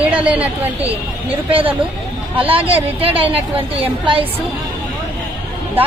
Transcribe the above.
నీడలేనటువంటి నిరుపేదలు, అలాగే రిటైర్డ్ అయినటువంటి ఎంప్లాయీస్.